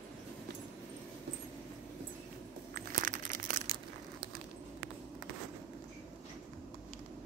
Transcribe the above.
(no speech)